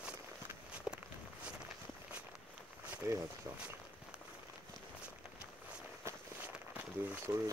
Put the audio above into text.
Det är helt klart. Det är så det.